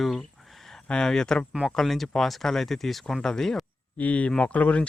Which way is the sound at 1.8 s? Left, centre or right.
Centre.